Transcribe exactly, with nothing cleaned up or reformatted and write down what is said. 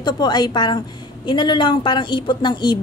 Ito po ay parang inalo lang, parang ipot ng ibon.